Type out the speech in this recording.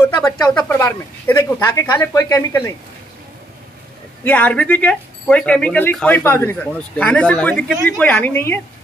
होता, बच्चा होता परिवार में, ये देखिए उठा के खा ले, कोई केमिकल नहीं। ये आयुर्वेदिक है, कोई केमिकल नहीं, कोई पाउडर नहीं सर। खाने से कोई दिक्कत नहीं, कोई हानि नहीं है।